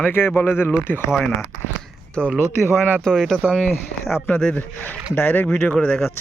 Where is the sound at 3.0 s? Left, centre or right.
Centre.